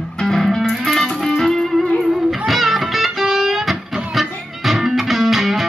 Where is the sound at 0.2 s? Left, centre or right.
Centre.